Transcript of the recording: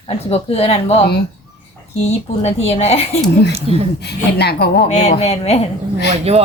มันสิบ่คืออันนั้นบ่ ที่ญี่ปุ่นนาทีนะ เห็นหน้าก็วอกอยู่บ่ แม่นแม่นแม่น หัวอยู่